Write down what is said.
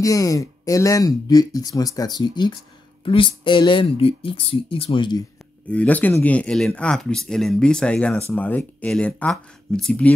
Gen ln de x moins 4 sur x plus ln de x sur x moins 2. Lorsque nous gagnons ln a plus ln b, ça égale ensemble avec ln a multiplié.